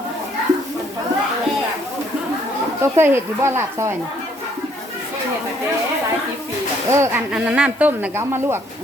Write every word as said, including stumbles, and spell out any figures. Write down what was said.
ก็เคยเห็ดอยู่บ่ลาบซอยนะ เอออันอันนั้นน้ำต้มน่ะก็เอามาลวก.